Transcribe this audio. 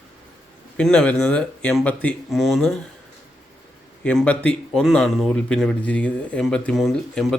പിന്നെ വരുന്നത് 83, 81 ആണ് 100-ൽ പിന്നെ പിടിച്ചിരിക്കുന്നത്. 83-ൽ.